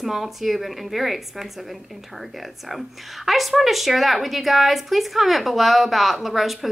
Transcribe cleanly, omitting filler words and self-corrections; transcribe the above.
Small tube and very expensive in Target. So I just wanted to share that with you guys. Please comment below about La Roche.